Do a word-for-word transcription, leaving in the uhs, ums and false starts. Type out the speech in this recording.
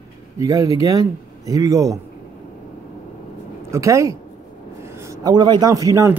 You got it again? Here we go. Okay? I will write down for you now.